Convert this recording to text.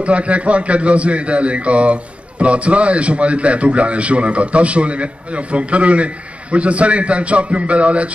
Akinek van kedve, az jön ide elénk a placra, és majd itt lehet ugrálni és jónakat tapsolni, mi nagyon fogunk örülni. Úgyhogy szerintem csapjunk bele a.